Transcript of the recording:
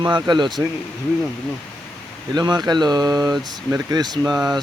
Mga kalods, sabihin mo, hello mga kalods, Merry Christmas.